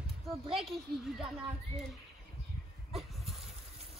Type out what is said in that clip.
So dreckig, wie die danach sind.